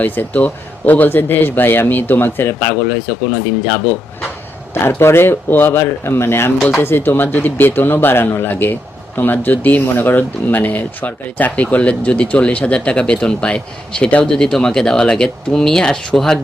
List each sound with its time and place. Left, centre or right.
0.0 s speech: left
4.7 s speech: left; by 16.4 s centre